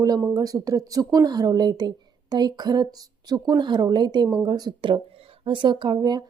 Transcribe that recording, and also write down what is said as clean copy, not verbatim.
मंगळसूत्र चुकून हरवलंय ते ताई, खरंच चुकून हरवलंय ते मंगळसूत्र, असं काव्या.